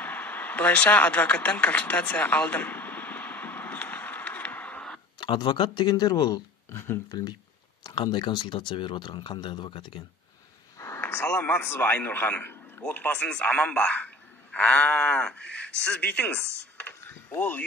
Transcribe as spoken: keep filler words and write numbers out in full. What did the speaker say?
Былайша адвокаттан консультация алдым. Адвокат дегендер ол білмеймін, қандай консультация беріп отырған, қандай адвокат екен. Саламатсыз ба, Айнұр ханым? Отбасыңыз аман ба? А, сіз бүйтіңіз, ол.